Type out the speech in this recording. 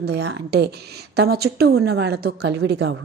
అంటే తమ చుట్టూ ఉన్న వాళ్ళతో కలివిడిగా.